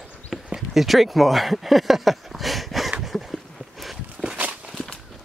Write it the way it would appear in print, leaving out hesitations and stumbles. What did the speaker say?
You drink more.